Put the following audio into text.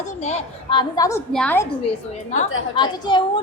စုနဲ့မိသားစုများတဲ့သူတွေဆိုရင်နော်ကျကျဝန်း။